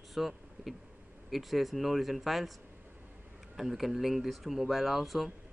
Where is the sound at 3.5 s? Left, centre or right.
Centre.